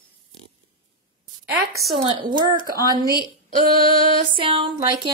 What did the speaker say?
Excellent work on the sound, like